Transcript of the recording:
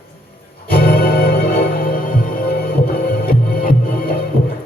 (no speech)